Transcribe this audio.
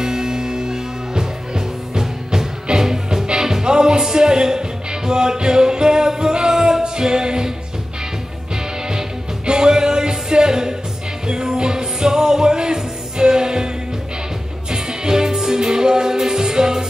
I won't say it, but you'll never change. The way that you said it, it was always the same. Just a glance in your eyes,